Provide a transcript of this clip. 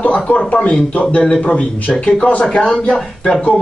Accorpamento delle province. Che cosa cambia per Como?